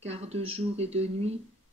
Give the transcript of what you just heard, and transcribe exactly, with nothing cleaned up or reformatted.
Car de jour et de nuit,